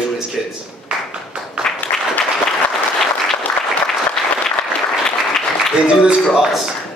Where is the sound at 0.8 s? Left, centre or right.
Right.